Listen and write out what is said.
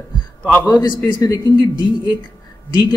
तो आप work space में देखेंगे डी के।